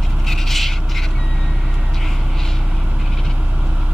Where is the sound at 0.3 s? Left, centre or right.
Centre.